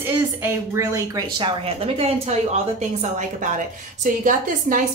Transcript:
This is a really great shower head. Let me go ahead and tell you all the things I like about it. So you got this nice